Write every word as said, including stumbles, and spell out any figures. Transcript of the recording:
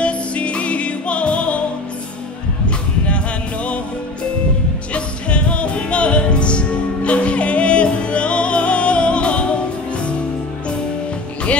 She walks. Now I know just how much I have lost.